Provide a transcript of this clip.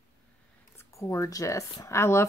It's gorgeous. I love